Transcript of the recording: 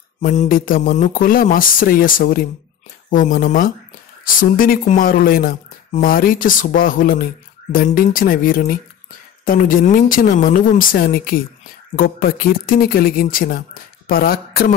మండిత మనుకులమాశ్రయ శౌరిం. ఓ మనమా, సుందిని కుమారులైన మారీచ సుబాహులని దండించిన వీరుని, తను జన్మించిన మనువంశానికి గొప్ప కీర్తిని కలిగించిన పరాక్రమ.